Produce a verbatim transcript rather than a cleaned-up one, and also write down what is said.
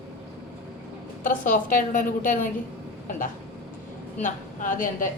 എത്ര സോഫ്റ്റായിട്ടുള്ള എന്റെ കൂട്ടുകാർ നോക്കി കണ്ടാ. എന്നാ ആദ്യം എന്റെ.